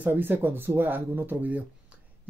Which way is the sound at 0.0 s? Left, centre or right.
Right.